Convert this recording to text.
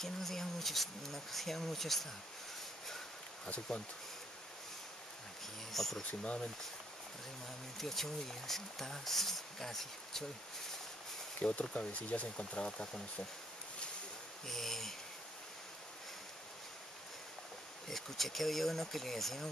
Aquí no hacía mucho estaba. ¿Hace cuánto? Aquí es aproximadamente. Aproximadamente 8 días, está casi 8 días. ¿Qué otro cabecilla se encontraba acá con usted? Escuché que había uno que le decían.